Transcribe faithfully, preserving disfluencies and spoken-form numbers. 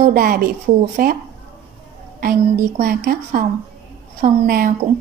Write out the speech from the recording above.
Lâu đài bị phù phép. Anh đi qua các phòng, phòng nào cũng.